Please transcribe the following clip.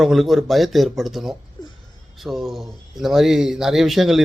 உங்களுக்கு ஒரு பயத்தை ஏற்படுத்தணும். ஸோ இந்த மாதிரி நிறைய விஷயங்கள்.